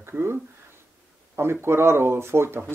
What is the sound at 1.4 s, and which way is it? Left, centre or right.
Speech, right.